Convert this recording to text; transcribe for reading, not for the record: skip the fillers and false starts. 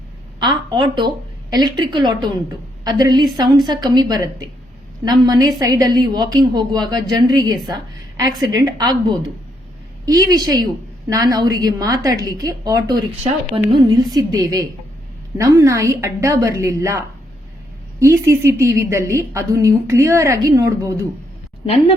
ಆ auto electrical auto ಉಂಟು, ಅದರಲ್ಲಿ ಸೌಂಡ್ ಸಹ ಕಮ್ಮಿ ಬರುತ್ತೆ. ನಮ್ಮ ಮನೆ ಸೈಡಲ್ಲಿ ವಾಕಿಂಗ್ ಹೋಗುವಾಗ ಜನರಿಗೆ ಸಹ ಆಕ್ಸಿಡೆಂಟ್ ಆಗ್ಬೋದು. ಈ ವಿಷಯವು ನಾನು ಅವರಿಗೆ ಮಾತಾಡ್ಲಿಕ್ಕೆ ಆಟೋ ರಿಕ್ಷಾವನ್ನು ನಿಲ್ಲಿಸಿದ್ದೇವೆ. ನಮ್ ನಾಯಿ ಅಡ್ಡ ಬರಲಿಲ್ಲ. ಈ ಸಿಸಿಟಿವಿದಲ್ಲಿ ಅದು ನೀವು ಕ್ಲಿಯರ್ ಆಗಿ ನೋಡ್ಬೋದು. ನನ್ನ.